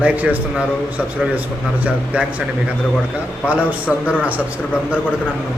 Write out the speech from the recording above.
Like చేస్తున్నారు, subscribe చేసుకుంటున్నారు. చాలా thanks అండి మీకు అందరూ కూడా. ఫాలోవర్స్ అందరూ, నా సబ్స్క్రైబర్ అందరూ కూడా నన్ను.